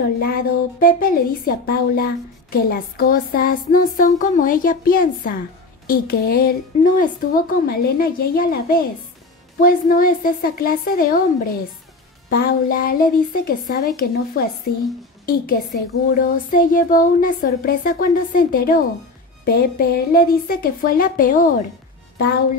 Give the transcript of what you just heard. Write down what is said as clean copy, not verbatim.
Lado, Pepe le dice a Paula que las cosas no son como ella piensa y que él no estuvo con Malena y ella a la vez, pues no es esa clase de hombres. Paula le dice que sabe que no fue así y que seguro se llevó una sorpresa cuando se enteró. Pepe le dice que fue la peor. Paula.